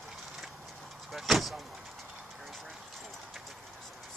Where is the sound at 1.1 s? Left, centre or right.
Centre.